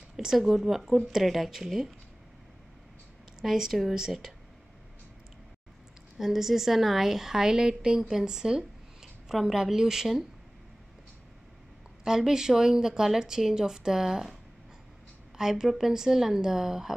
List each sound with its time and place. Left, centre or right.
0.2 s speech: centre
3.4 s speech: centre
6.1 s speech: centre
12.0 s speech: centre
15.3 s speech: centre